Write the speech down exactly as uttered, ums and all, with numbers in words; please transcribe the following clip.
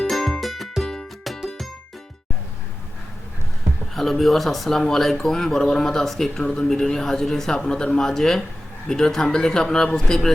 Hello viewers, আসসালামু আলাইকুম। বরাবর মতো আজকে একটু নতুন ভিডিও নিয়ে হাজির হয়েছে আপনাদের মাঝে। ভিডিওর থাম্বনেল দেখে আপনারা বুঝতেই পেরেছেন।